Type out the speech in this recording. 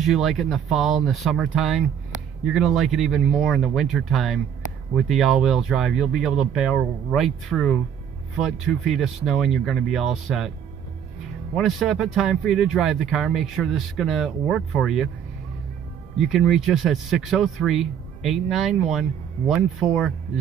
You like it in the fall and the summertime, you're going to like it even more in the wintertime with the all-wheel drive. You'll be able to barrel right through foot, 2 feet of snow, and you're going to be all set. Want to set up a time for you to drive the car, make sure this is going to work for you. You can reach us at 603-891-1400.